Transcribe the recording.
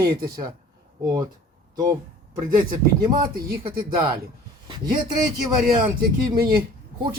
От, то прийдеться піднімати і їхати далі. Є третій варіант, який мені хочеться.